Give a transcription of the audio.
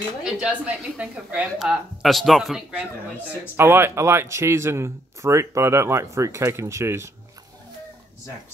It does make me think of Grandpa. That's not for Something Grandpa would do. I like cheese and fruit, but I don't like fruit cake and cheese. Zach.